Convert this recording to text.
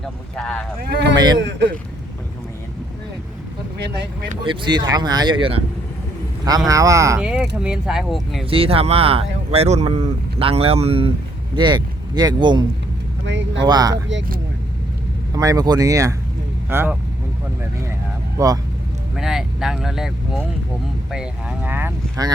กัมพูชาครับ เขมร คนเขมร คนเขมรไหนเขมร FC ถามหาเยอะอยู่นะ ถามหาว่า นี่เขมรสายหกเนี่ย ซีถามว่าวัยรุ่นมันดังแล้วมันแยกวง ทำไม เพราะว่า ชอบแยกวงอะ ทำไมเป็นคนอย่างนี้อ่ะฮะ ก็เป็นคนแบบนี้แหละครับ บ่ ไม่ได้ดังแล้วแรกวงผมไปหางาน หา